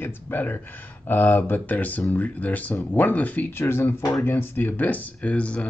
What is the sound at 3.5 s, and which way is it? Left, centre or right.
Speech, left.